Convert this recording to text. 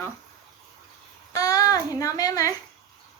เออ เห็นน้องแม่ไหม